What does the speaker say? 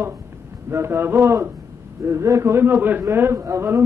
והתאוות, זה קוראים לו ברסלב, אבל הוא